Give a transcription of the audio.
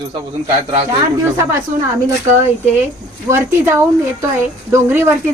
दिवसापासून काय त्रास आहे? 4 दिवसापासून आम्ही लोक इथे वरती जाऊन येतोय, डोंगरीवरती.